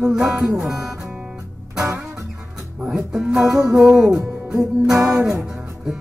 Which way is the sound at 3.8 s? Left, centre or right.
Centre.